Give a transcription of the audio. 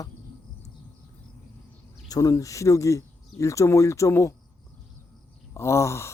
저는 시력이 1.5, 1.5. 아.